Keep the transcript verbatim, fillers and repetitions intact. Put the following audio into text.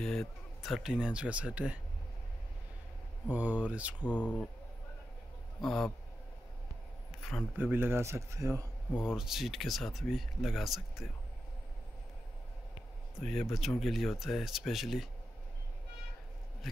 ये thirteen inch का set है और इसको आप फ्रंट पे भी लगा सकते हो और सीट के साथ भी लगा सकते हो। तो ये बच्चों के लिए होता है स्पेशली।